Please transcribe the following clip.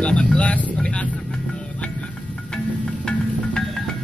18 terlihat sangat lancar.